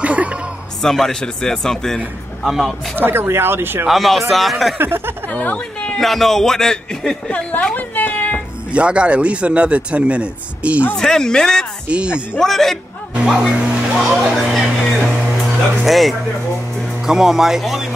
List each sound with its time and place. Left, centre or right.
0.0 s music: centre
0.8 s a man's voice: centre
3.0 s speech: right
3.8 s a man's voice: centre
4.7 s speech: right
5.3 s a woman's voice: left
5.9 s a man's voice: centre
7.2 s a woman's voice: centre
8.7 s a man's voice: centre
11.0 s speech: centre
11.9 s a man's voice: centre
12.4 s a man's voice: centre
13.6 s music: centre
15.8 s a man's voice: centre